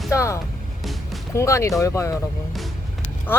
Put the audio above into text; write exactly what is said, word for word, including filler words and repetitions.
진짜 공간이 넓어요, 여러분.